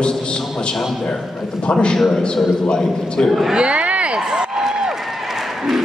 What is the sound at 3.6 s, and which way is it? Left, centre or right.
Speech, right.